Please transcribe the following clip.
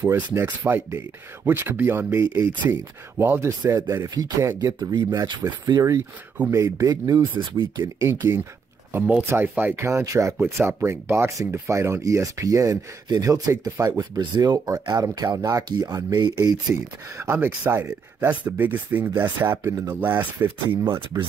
For his next fight date, which could be on May 18th. Wilder said that if he can't get the rematch with Fury, who made big news this week in inking a multi-fight contract with Top Rank Boxing to fight on ESPN, then he'll take the fight with Breazeale or Adam Kownacki on May 18th. I'm excited. That's the biggest thing that's happened in the last 15 months.